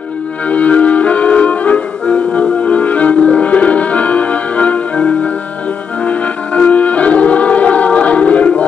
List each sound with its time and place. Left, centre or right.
0.5 s music: left